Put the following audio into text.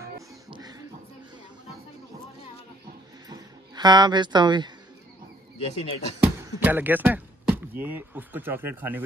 हाँ भेजता हूँ अभी। जैसे नेट क्या लग गया इसमें? ये उसको चॉकलेट खाने को।